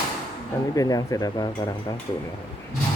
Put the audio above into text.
ตอนนี้เปลี่ยนยางเสร็จแล้วก็กำลังตั้งศูนย์อยู่ครับ